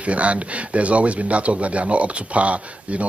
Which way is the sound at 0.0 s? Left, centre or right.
Right.